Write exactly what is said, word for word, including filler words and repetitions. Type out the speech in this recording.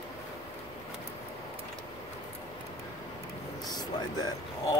Slide that all.